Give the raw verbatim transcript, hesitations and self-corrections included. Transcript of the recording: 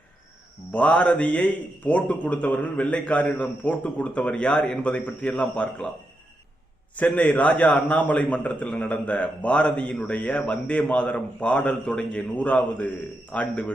பாரதியை போட்டு கொடுத்தவர்கள், வெள்ளைக்காரரிடம் போட்டு கொடுத்தவர் யார் என்பதை பற்றியெல்லாம் பார்க்கலாம். சென்னை ராஜா அண்ணாமலை மன்றத்தில் நடந்த பாரதியினுடைய வந்தே மாதரம் பாடல் தொடங்கிய நூறாவது ஆண்டு.